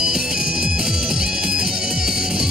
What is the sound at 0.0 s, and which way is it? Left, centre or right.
Music, right.